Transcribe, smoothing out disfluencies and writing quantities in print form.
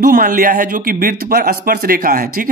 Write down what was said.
मान लिया है जो कि वृत्त पर स्पर्श रेखा है, ठीक।